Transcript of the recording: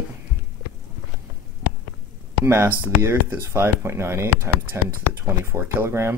Mass of the Earth is 5.98 times 10 to the 24 kilograms.